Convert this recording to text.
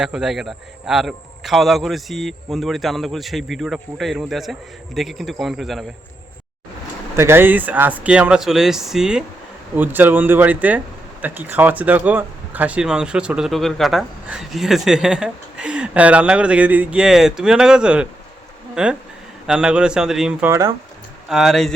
দেখো জায়গাটা, আর খাওয়া দাওয়া করেছি, বন্ধু বাড়িতে আনন্দ করেছি, সেই ভিডিওটা পুরোটা এর মধ্যে আছে, দেখে কিন্তু কমেন্ট করে জানাবে। তা গাইস আজকে আমরা চলে এসেছি উজ্জ্বল বন্ধু বাড়িতে। তা কি খাওয়াচ্ছে দেখো, খাসির মাংস ছোটো ছোটো করে কাটা, ঠিক আছে। হ্যাঁ, রান্না করেছে গিয়ে, তুমি রান্না করেছো? হ্যাঁ, রান্না করেছে আমাদের রিম্পা ম্যাডাম। আর এই যে।